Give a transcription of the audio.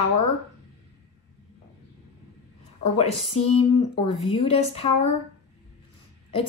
Power, or what is seen or viewed as power, it's